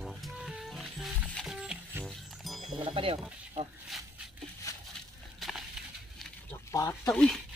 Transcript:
Wala pa diyo. Oh. Jackpata uy.